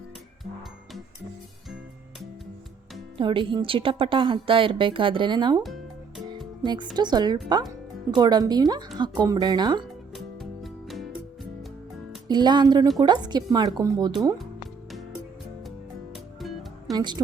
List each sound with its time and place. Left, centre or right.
3.2 s a woman's voice: centre
10.2 s music: centre
12.3 s speech: centre
16.1 s music: centre
16.9 s a woman's voice: centre